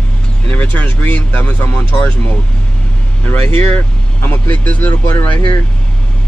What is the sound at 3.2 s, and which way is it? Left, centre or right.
Speech, left.